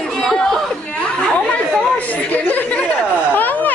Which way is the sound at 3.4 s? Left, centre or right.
Left.